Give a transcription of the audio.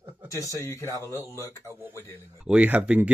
Just so you can have a little look at what we're dealing with. We have been